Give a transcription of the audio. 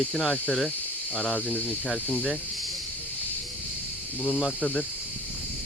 Zeytin ağaçları arazinizin içerisinde bulunmaktadır.